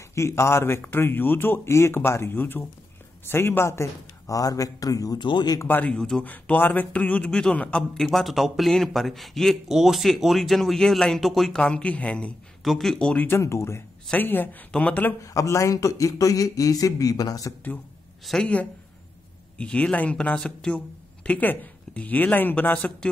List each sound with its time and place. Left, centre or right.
0.1 s a man's voice: left
4.4 s speech: left
5.2 s speech: left
5.7 s speech: left
5.9 s speech: centre
6.2 s speech: left
8.0 s speech: centre
12.6 s speech: centre
13.4 s a man's voice: left; by 15.1 s centre
15.2 s speech: left
18.2 s speech: centre
19.6 s speech: centre